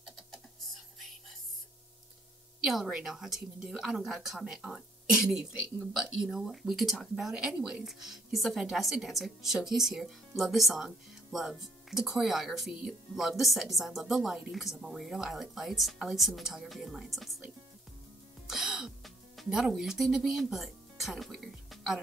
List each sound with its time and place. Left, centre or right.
2.6 s speech: centre
18.5 s music: centre